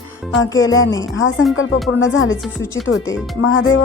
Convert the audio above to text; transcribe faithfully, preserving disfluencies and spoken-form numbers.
केल्याने हा संकल्प पूर्ण झाल्याचे सूचित होते. महादेव.